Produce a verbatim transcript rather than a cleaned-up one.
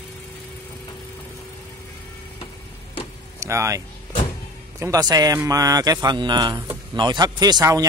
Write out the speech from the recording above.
Rồi, chúng ta xem cái phần nội thất phía sau nha.